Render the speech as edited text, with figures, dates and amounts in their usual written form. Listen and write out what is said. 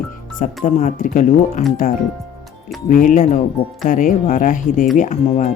సప్తమాత్రికలు అంటారు. వీళ్లలో ఒక్కరే వారాహిదేవి అమ్మవారు.